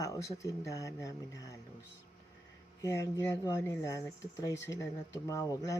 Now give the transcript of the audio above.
Tao sa tindahan namin halos. Kaya ang ginagawa nila, nagtatry sila na tumawag.